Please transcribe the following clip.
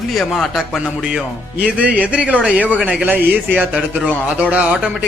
துல்லியமா அட்டாக் பண்ண முடியும். இது எதிரிகளோட ஏவுகணைகளை ஈஸியா தடுத்துரும். அதோட ஆட்டோமேட்டிக்